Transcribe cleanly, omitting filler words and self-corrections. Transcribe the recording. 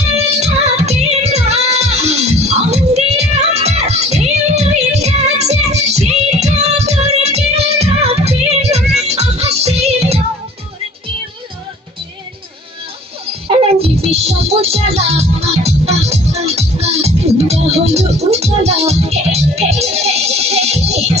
থাকে না। অঙ্গে আমার ঢেউ উঠাছে, সেই খবর কেউ রাখে না, আহা সেই খবর কেউ রাখে না। কি বিষম জ্বালা, মনটা হলো উতলা। হে, হে, হে, হে।